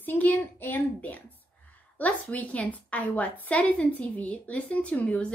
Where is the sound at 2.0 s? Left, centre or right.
Left.